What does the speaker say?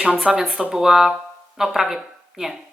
Miesiąca, więc to była, no prawie, nie,